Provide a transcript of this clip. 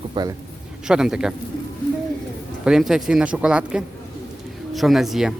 Купили. Що там таке? Подивимося, як всі на шоколадки. Що в нас є?